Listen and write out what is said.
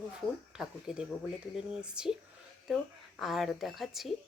ফুল ঠাকুরকে দেবো বলে তুলে নিয়ে এসেছি। তো আর দেখাচ্ছি।